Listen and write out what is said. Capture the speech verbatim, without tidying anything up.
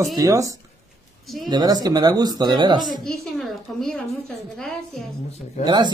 Tíos. Sí, de veras que me da gusto, de veras. Riquísima la comida, muchas gracias. Muchas gracias.